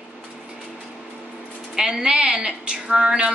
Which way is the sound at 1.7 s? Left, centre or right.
Centre.